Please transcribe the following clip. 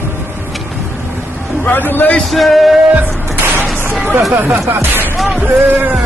Congratulations! Yeah.